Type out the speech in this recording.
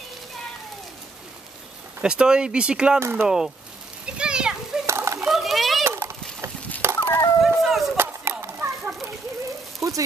Estoy biciclando. Goed zo, Sebastian. Goed zo.